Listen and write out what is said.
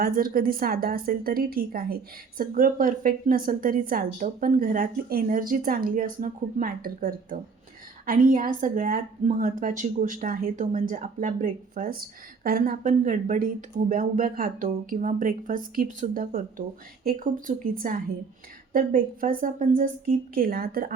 जर कधी साधा असेल तरी ठीक आहे, सगळं परफेक्ट नसेल तरी चालतं, पण घरातली एनर्जी चांगली असणं खूप मॅटर करतं. आणि या सगळ्यात महत्त्वाची गोष्ट आहे तो म्हणजे आपला ब्रेकफास्ट. कारण आपण गडबडीत उभ्या उभ्या खातो किंवा ब्रेकफास्ट स्किपसुद्धा करतो, हे खूप चुकीचं आहे. तर ब्रेकफास्ट आपण जर स्किप केला तर.